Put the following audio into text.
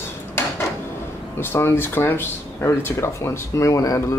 Installing these clamps. I already took it off once. You may want to add a little.